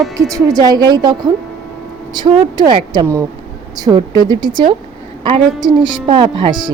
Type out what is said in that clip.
কিছুর জায়গায় তখন ছোট্ট একটা মুখ, ছোট্ট দুটি চোখ আর একটি নিষ্পাপ হাসি।